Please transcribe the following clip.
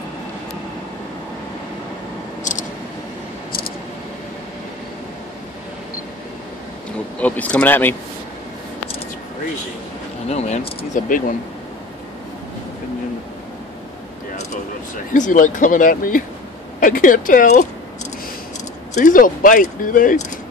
Oh, he's coming at me. That's crazy. I know, man. He's a big one. Yeah, that's what I was going to say. Is he coming at me? I can't tell. These don't bite, do they?